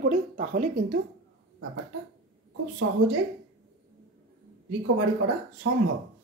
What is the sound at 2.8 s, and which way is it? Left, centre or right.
Speech, right.